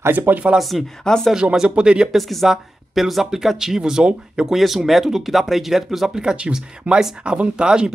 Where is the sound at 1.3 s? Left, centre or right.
Centre.